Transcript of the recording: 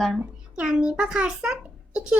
Mı? Yani bakarsak iki.